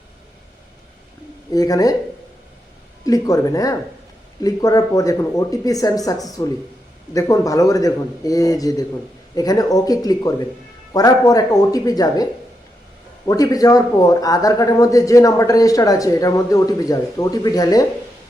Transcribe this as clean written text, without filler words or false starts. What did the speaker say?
এখানে ক্লিক করবেন। হ্যাঁ, ক্লিক করার পর দেখুন OTP send successfully. দেখুন ভালো করে দেখুন, এই যে দেখুন এখানে ওকে ক্লিক করবেন। করার পর একটা ওটিপি যাবে। ওটিপি যাওয়ার পর আধার কার্ডের মধ্যে যে নাম্বারটা রেজিস্টার্ড আছে এটার মধ্যে ওটিপি যাবে। তো ওটিপি ঢেলে।